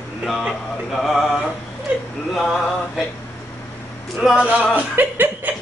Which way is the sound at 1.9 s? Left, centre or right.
Right.